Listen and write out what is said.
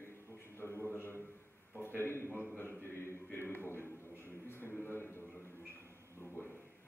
В общем-то, его даже повторили, может быть, даже перевыполнили, потому что олимпийская медаль — это уже немножко другое.